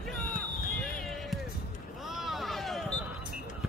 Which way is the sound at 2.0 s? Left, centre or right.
Centre.